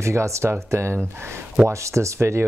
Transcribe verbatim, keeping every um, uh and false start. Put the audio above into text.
If you got stuck, then watch this video.